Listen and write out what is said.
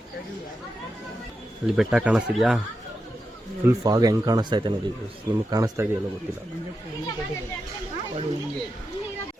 ಅಲ್ಲಿ ಬೆಟ್ಟ ಕಾಣಿಸ್ತಿದ್ಯಾ? Full fog ಹೆಂಗೆ ಕಾಣಿಸ್ತಾ ಐತೆ ನೋಡಿ. ನಿಮ್ಗೆ ಕಾಣಿಸ್ತಾ ಇದೆಯಲ್ಲ ಗೊತ್ತಿಲ್ಲ.